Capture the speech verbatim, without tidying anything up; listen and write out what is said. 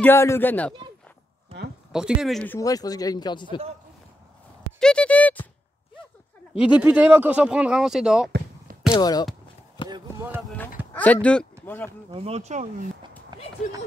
Le Ghana. Hein? Portugais, mais je me suis ouvré, je pensais qu'il y avait une quarante-six mètres. Tut, tut, tut. Il est député, il va encore s'en prendre un dans ses dents. Et voilà. sept deux. Non, non, tiens.